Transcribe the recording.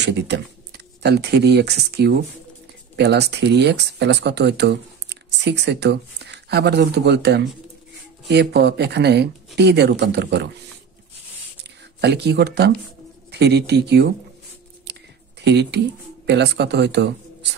দিতাম, তাহলে 3x cube plus 3x plus কত হইতো? 6 হইতো। আবার যদি বলতাম এফ অফ এখানে টি দিয়ে রূপান্তর করো, তাহলে কি করতাম? 3t cube 3t plus কত হইতো?